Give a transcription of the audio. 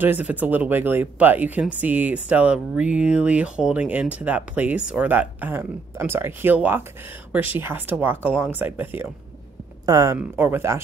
If it's a little wiggly, but you can see Stella really holding into that place, or that, heel walk, where she has to walk alongside with you, or with Ash.